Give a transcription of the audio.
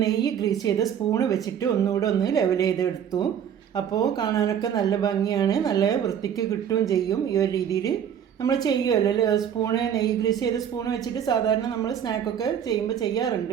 നെയ്യ് ഗ്രീസ് ചെയ്ത സ്പൂണ് വെച്ചിട്ട് ഒന്നുകൂടെ ഒന്ന് ലെവൽ ചെയ്തെടുത്തു. അപ്പോൾ കാണാനൊക്കെ നല്ല ഭംഗിയാണ്, നല്ല വൃത്തിക്ക് കിട്ടുകയും ചെയ്യും. ഈ ഒരു രീതിയിൽ നമ്മൾ ചെയ്യുമല്ലോ, സ്പൂണ് നെയ്യ് ഗ്രീസ് ചെയ്ത സ്പൂണ് വെച്ചിട്ട് സാധാരണ നമ്മൾ സ്നാക്കൊക്കെ ചെയ്യുമ്പോൾ ചെയ്യാറുണ്ട്.